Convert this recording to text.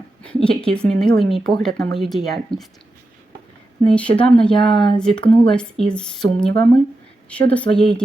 які змінили мій погляд на мою діяльність. Нещодавно я зіткнулася із сумнівами щодо своєї